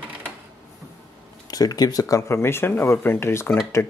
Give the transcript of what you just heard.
So it gives a confirmation our printer is connected.